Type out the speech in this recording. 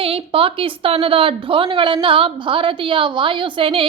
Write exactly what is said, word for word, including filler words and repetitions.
ಪಾಕಿಸ್ತಾನದ ಡ್ರೋನ್ಗಳನ್ನು ಭಾರತೀಯ ವಾಯುಸೇನೆ.